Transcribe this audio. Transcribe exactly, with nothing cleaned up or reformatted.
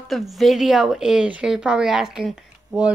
The video is, you're probably asking, what